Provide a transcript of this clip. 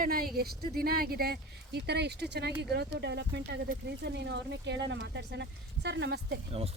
ಈಗ ಎಷ್ಟು ದಿನ ಆಗಿದೆ ಈ ಥರ ಇಷ್ಟು ಚೆನ್ನಾಗಿ ಗ್ರೋತ್ ಡೆವಲಪ್ಮೆಂಟ್ ಆಗೋದಕ್ಕೆ ರೀಸನ್ ಏನು, ಅವ್ರನ್ನೇ ಕೇಳೋಣ, ಮಾತಾಡ್ಸೋಣ. ಸರ್, ನಮಸ್ತೆ. ನಮಸ್ತೆ.